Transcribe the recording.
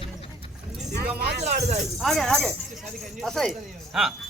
ఇక మాట్లాడదా? ఆగే ఆగే అసై.